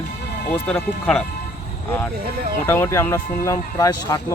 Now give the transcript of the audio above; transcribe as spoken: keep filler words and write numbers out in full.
অবস্থাটা খুব খারাপ। আর মোটামুটি আমরা শুনলাম প্রায় ষাট।